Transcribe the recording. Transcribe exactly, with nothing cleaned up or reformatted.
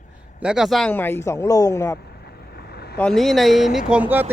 แล้วก็สร้างใหม่อีกสองโรงนะครับ ตอนนี้ในนิคมก็